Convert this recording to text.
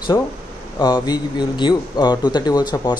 So we will give 230 volts of power.